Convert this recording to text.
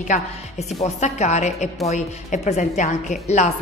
E si può staccare, e poi è presente anche la